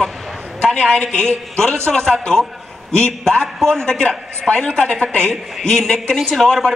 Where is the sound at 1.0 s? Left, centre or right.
Centre.